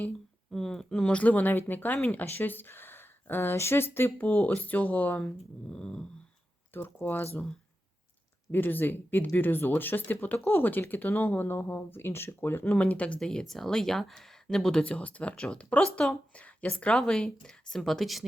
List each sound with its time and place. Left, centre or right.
0.5 s speech: centre; by 5.3 s left
5.6 s speech: centre
6.7 s speech: left
8.5 s speech: left
12.6 s speech: centre
13.1 s a woman's voice: centre